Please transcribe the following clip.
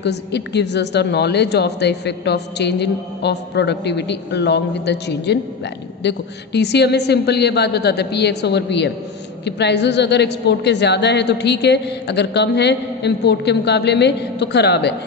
Because it gives us the knowledge of the effect of change in of productivity along with the change in value. देखो TC हमें simple ये बात बताता है PX over PM कि prices अगर export के ज़्यादा है तो ठीक है, अगर कम है इंपोर्ट के मुकाबले में तो ख़राब है।